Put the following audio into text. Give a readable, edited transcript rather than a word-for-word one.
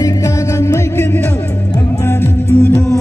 Kagan maiken gau.